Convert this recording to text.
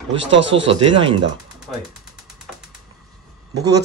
オイスターソースは出ないんだ。はい。僕が。